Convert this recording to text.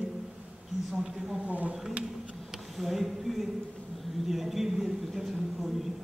Qui ont été encore repris, j'aurais pu, je dirais dû, mais peut-être les corriger.